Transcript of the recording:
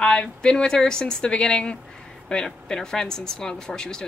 I've been with her since the beginning. I mean, I've been her friend since long before she was doing